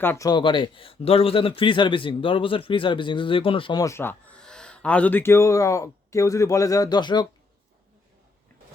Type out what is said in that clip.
Card সহকারে 10 বছর একদম ফ্রি সার্ভিসিং, 10 বছর ফ্রি সার্ভিসিং, যদি কোনো সমস্যা। আর যদি কেউ কেউ যদি বলে যে দর্শক।